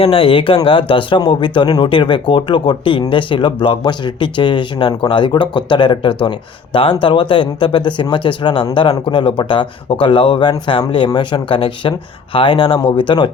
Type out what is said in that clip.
అన్న ఏకంగా దసరా మూవీతోని 120 కోట్లు కొట్టి ఇండస్ట్రీలో బ్లాక్ బస్టర్ హిట్ ఇచ్చేసేసిండు అనుకోని, అది కూడా కొత్త డైరెక్టర్తోని. దాని తర్వాత ఎంత పెద్ద సినిమా చేసాడని అందరూ అనుకునే లోపల ఒక love and family emotion connection Hi Nanna మూవీతో.